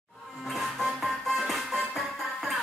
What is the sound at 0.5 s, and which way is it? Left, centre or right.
Music, centre.